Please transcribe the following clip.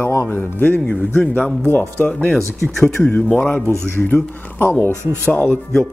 Devam edelim. Dediğim gibi gündem bu hafta ne yazık ki kötüydü, moral bozucuydu. Ama olsun, sağlık yok.